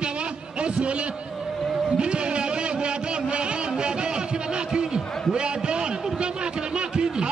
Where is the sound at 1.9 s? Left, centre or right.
Right.